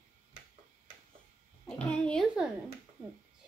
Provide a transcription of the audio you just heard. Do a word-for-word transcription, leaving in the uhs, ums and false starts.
I can't use it.